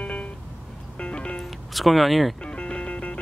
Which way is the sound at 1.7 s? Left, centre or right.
Centre.